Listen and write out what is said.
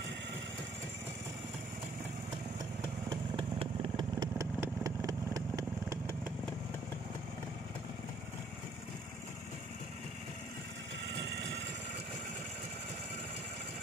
(no speech)